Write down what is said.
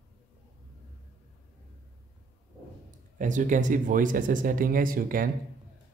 As you can see, voice access setting guys, you can.